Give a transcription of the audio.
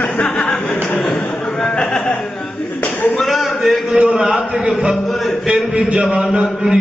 عمراں دیکھ دو رات کے فضل، پھر بھی جواناں کڑی۔